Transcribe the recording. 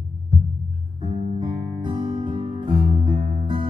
(no speech)